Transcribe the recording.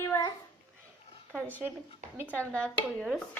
Kardeşime bir tane daha koyuyoruz.